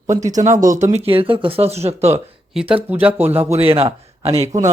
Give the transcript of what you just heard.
पण तिचं नाव गौतमी केळकर कसं असू शकतं? ही तर पूजा कोल्हापुरे आहे ना. आणि एकूणच.